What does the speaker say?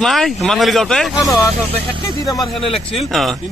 নাই মানালী যাওঁতে। কথা নহয়, আচলতে একেদিন আমাৰ সেনে লাগছিল।